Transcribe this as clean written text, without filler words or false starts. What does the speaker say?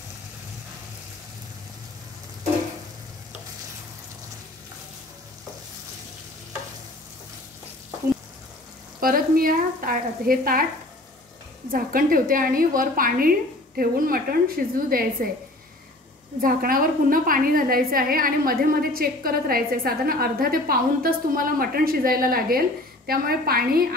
परत मी हे ताट झाकण ठेवते आणि वर पाणी ठेवून मटण शिजू द्यायचं आहे. झाकणावर पुन्हा पाणी घालायचं आहे आणि मध्ये मध्ये चेक करत राहायचं आहे. साधारण अर्धा ते पाऊण तास तुम्हाला मटण शिजायला लागेल, त्यामुळे पाणी.